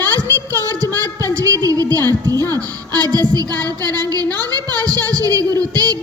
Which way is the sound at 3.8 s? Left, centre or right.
Right.